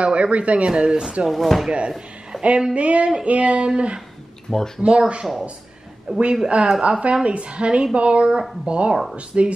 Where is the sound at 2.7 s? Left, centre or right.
Right.